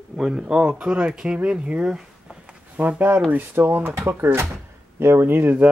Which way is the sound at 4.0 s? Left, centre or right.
Right.